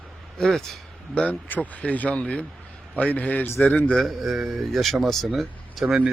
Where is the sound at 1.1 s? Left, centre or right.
Left.